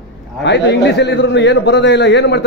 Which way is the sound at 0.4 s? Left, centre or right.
Left.